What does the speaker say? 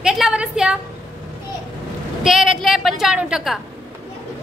કેટલા વર્ષ થયા? 13 એટલે 95%.